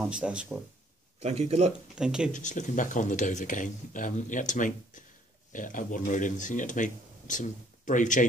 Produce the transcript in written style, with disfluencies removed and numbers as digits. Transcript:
Our squad. Thank you. Good luck. Thank you. Just looking back on the Dover game, you had to make at Whaddon Road, you had to make some brave changes.